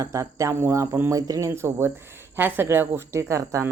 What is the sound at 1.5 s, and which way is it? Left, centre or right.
A woman's voice, right.